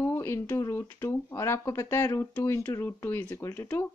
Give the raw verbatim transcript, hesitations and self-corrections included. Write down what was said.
Two into root two, और आपको पता है root two into root two is equal to two.